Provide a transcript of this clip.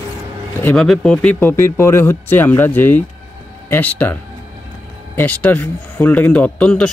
এভাবে পপির পরে হচ্ছে আমরা যেই অ্যাস্টার ফুলটা কিন্তু অত্যন্ত